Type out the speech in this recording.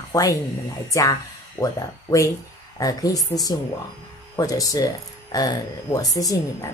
欢迎你们来加我的微，可以私信我，或者是我私信你们。